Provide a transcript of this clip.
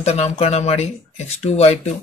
ಅಂತ ನಾಮಕರಣ ಮಾಡಿ, x2 y2.